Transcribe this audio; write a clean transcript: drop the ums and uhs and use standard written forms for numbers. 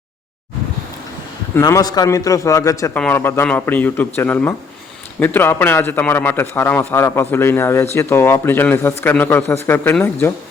નમસ્કાર મિત્રો, સ્વાગત છે તમારા બધાનું આપણી યુટ્યુબ ચેનલમાં. મિત્રો, આપણે આજે તમારા માટે સારામાં સારા પશુ લઈને આવ્યા છીએ, તો આપણી ચેનલને સબસ્ક્રાઈબ ન કરો, સબસ્ક્રાઈબ કરી નાખજો.